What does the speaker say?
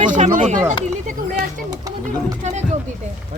দিল্লি থেকে উড়ে আসছেন মুখ্যমন্ত্রীর অনুষ্ঠানে যোগ দিতে।